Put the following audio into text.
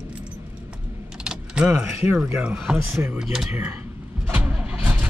All right, here we go. Let's see what we get here.